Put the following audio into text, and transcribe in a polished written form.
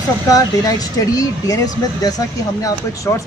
सबका day night study DNA Smith, जैसा कि हमने आपको एक शॉर्ट्स।